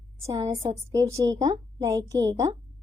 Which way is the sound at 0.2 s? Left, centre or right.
Centre.